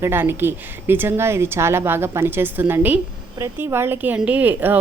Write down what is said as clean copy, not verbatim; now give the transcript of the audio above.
తగ్గడానికి నిజంగా ఇది చాలా బాగా పనిచేస్తుందండి. ప్రతి వాళ్ళకి అండి.